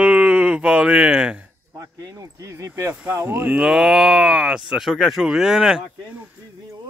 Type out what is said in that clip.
Ô, Paulinho. Pra quem não quis vir pescar hoje. Nossa, achou que ia chover, né? Pra quem não quis vir hoje.